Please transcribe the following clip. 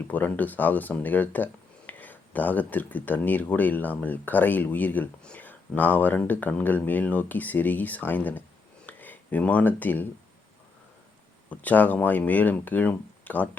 புரண்டு சாகசம் நிகழ்த்த, தாகத்திற்கு தண்ணீர் கூட இல்லாமல் கரையில் உயிர்கள் நாவறண்டு கண்கள் மேல் நோக்கி செருகி சாய்ந்தன. விமானத்தில் உற்சாகமாய் மேலும் கீழும் காற்று.